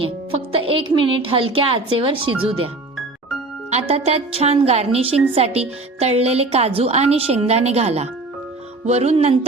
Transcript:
फक्त 1 मिनिट हलक्या आचेवर शिजू द्या. आता त्यात छान गार्निशिंगसाठी तळलेले काजू आणि शेंगदाणे घाला. वरून नंतर.